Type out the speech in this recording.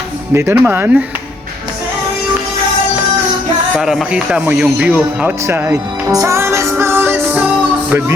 Dito naman, para makita mo yung view outside. Good.